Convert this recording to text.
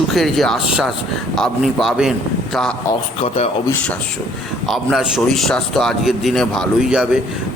সুখের যে আশ্বাস আপনি পাবেন তা কথায় অবিশ্বাস্য। আপনার শরীর স্বাস্থ্য আজকের দিনে ভালোই যাবে।